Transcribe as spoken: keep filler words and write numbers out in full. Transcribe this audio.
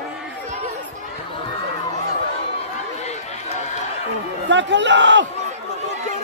Tackle!